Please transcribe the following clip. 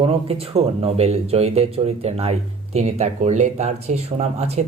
কোনো কিছু নোবেল জয়ীদের চরিত্রে নাই। তিনি তা করলে তার যে সুনাম আছে।